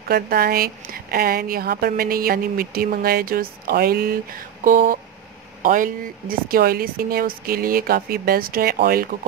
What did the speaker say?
करता है। एंड यहाँ पर मैंने ये मिट्टी मंगाई जो ऑयल जिसकी ऑयली स्किन है उसके लिए काफ़ी बेस्ट है, ऑयल को।